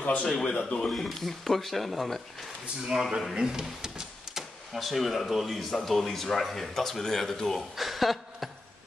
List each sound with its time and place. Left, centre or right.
0.0 s speech: left
0.8 s speech: centre
2.9 s speech: centre
7.7 s chuckle: centre